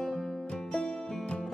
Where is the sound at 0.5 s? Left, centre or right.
Left.